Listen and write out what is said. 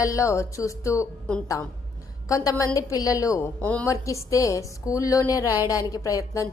చూస్తూ ఉంటాం. కొంతమంది పిల్లలు హోంవర్క్ ఇస్తే స్కూల్లోనే రాయడానికి ప్రయత్నం.